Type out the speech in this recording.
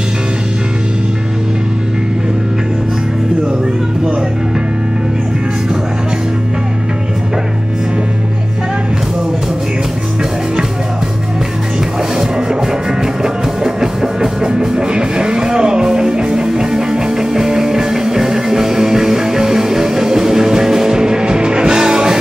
Where it is filled with blood and these cracks. Flow from the ants that chaos.